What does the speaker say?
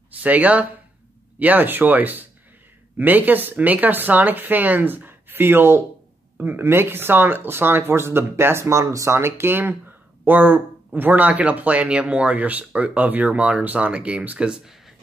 Sega, you have a choice. Make our Sonic fans feel, make Sonic Forces the best modern Sonic game, or we're not gonna play any more of your modern Sonic games, because